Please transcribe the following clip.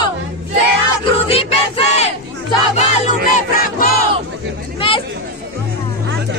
Θεάτρου ΔΗΠΕΘΕ, θα βάλουμε φραγμό.